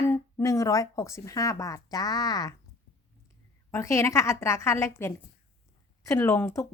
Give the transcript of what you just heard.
1,165 บาทจ้า โอเคนะคะ อัตราค่าแลกเปลี่ยน ขึ้นลงทุก